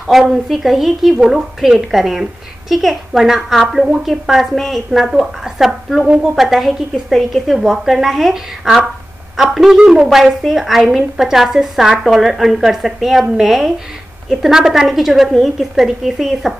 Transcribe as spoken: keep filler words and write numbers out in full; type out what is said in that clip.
और उनसे कहिए कि वो लोग ट्रेड करें, ठीक है। वरना आप लोगों के पास में इतना तो सब लोगों को पता है कि किस तरीके से वर्क करना है। आप अपने ही मोबाइल से I mean पचास से साठ डॉलर अर्न कर सकते हैं। अब मैं इतना बताने की ज़रूरत नहीं है किस तरीके से ये सब।